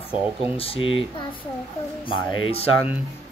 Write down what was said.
貨公司百貨公司買新。